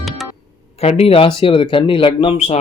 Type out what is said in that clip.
கன்னி ராசி அல்லது கன்னி லக்னம்.